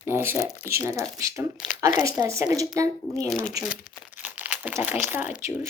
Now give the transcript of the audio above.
Neyse, içine de atmıştım. Arkadaşlar, sakıcıktan bunu yeni açıyorum. Evet arkadaşlar, açıyoruz.